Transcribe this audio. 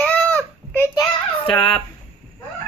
Stop.